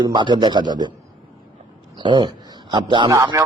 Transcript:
মাঠে দেখা যাবে। হ্যাঁ, আপনি আমি।